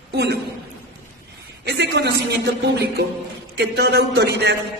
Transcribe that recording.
1. Es de conocimiento público que toda autoridad